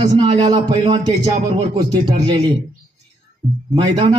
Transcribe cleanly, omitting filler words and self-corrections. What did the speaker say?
आल्याला पैलवान त्याच्याबरोबर कुस्ती ठरलेली मैदानात.